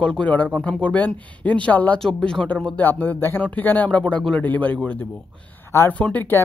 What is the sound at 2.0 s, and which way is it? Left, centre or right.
Speech, centre.